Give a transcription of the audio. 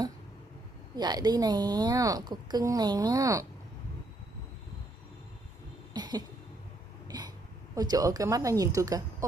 Dậy đi nè, cục cưng nè. Ôi trời ơi, cái mắt nó nhìn tôi kìa.